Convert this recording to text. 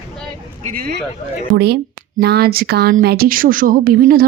ধরে নাচ, গান, ম্যাজিক শো সহ বিভিন্ন।